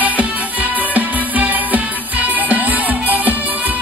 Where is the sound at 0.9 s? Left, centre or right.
Right.